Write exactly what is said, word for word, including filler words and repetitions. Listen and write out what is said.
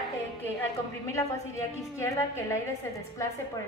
Eh, que al comprimir la fosa ilíaca izquierda, que el aire se desplace por el